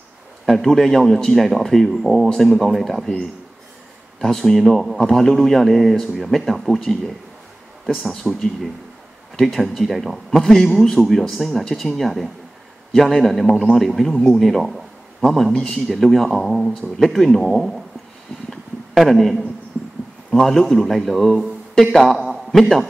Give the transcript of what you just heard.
အဲဒိုးလဲရောက်ရောကြည့်လိုက်တော့ အဖေကို ဩ စိတ်မကောင်းလိုက်တာအဖေ၊ ဒါဆိုရင်တော့ ငါဘာလုပ်လို့ရလဲဆိုပြီးတော့ မေတ္တာပို့ကြည့်ရဲ့ သစ္စာဆိုကြည့်တယ်၊ အဋိဌံကြည့်လိုက်တော့ မသိဘူးဆိုပြီးတော့ စဉ်းစားချက်ချင်းရတယ်။ ရလိုက်တာနဲ့ မောင်နှမတွေ မင်းတို့ငိုနေတော့ ငါမှနီးရှိတယ် လုပ်ရအောင်ဆို လက်တွေ့နော်။ အဲ့ဒါနဲ့ ငါလုပ်တယ်လို့လိုက်လို့ တစ်ကမေတ္တာ